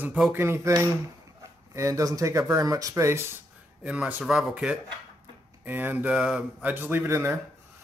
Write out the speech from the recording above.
Doesn't poke anything and doesn't take up very much space in my survival kit. And I just leave it in there.